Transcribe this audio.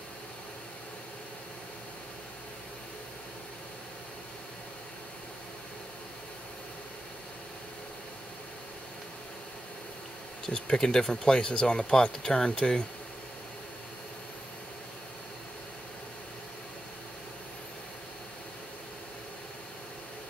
Just picking different places on the pot to turn to.